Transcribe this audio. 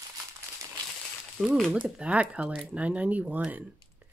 Ooh, look at that color, 991.